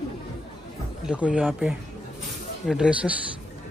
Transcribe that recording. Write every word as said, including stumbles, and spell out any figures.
देखो, यहाँ पे ये ड्रेसेस।